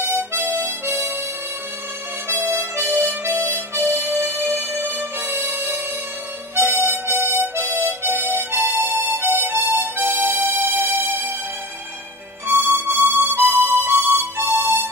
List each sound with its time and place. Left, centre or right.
0.0 s harmonica: right
2.2 s harmonica: right
12.5 s music: right